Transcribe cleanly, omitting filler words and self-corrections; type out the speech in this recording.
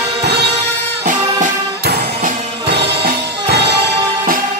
(no speech)